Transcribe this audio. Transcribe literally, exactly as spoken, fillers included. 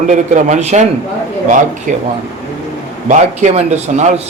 கொண்டிருக்கிற மனுஷன் பாக்கியவான். பாக்கியம் என்று சொன்னால்.